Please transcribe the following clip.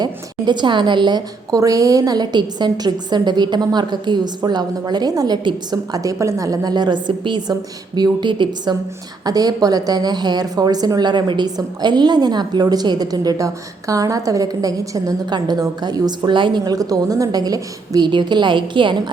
എന്റെ ചാനലിൽ കുറേ നല്ല tips and tricks ഉണ്ട്. വീട്ടമ്മമാർക്കൊക്കെ യൂസ്ഫുൾ ആവുന്ന വളരെ നല്ല ടിപ്സും അതേപോലെ നല്ല നല്ല റെസിപ്പീസും ബ്യൂട്ടി ടിപ്സും അതേപോലെ തന്നെ ഹെയർ ഫോൾസിനുള്ള റെമഡീസും എല്ലാം ഞാൻ അപ്ലോഡ് ചെയ്തിട്ടുണ്ട് കേട്ടോ. കാണാത്തവരൊക്കെ ഉണ്ടെങ്കിൽ ചെന്നൊന്ന് കണ്ടു നോക്കുക. യൂസ്ഫുള്ളായി നിങ്ങൾക്ക് തോന്നുന്നുണ്ടെങ്കിൽ വീഡിയോയ്ക്ക് ലൈക്ക് ചെയ്യാനും.